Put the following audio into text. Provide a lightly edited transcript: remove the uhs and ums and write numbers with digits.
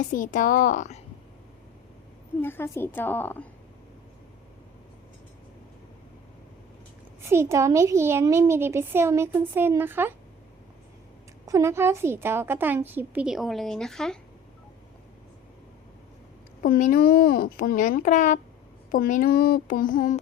สีจอ นะคะ สีจอ สีจอไม่เพี้ยน ไม่มีดีพิเซลไม่ขึ้นเส้นนะคะ คุณภาพสีจอก็ตามคลิปวิดีโอเลยนะคะ ปุ่มเมนู ปุ่มย้อนกลับ ปุ่มเมนู ปุ่ม home.